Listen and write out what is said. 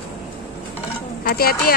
Hati-hati ya.